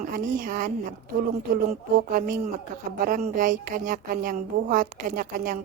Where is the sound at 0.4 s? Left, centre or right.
Right.